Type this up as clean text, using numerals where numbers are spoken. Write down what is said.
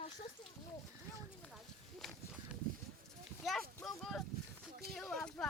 Я могу.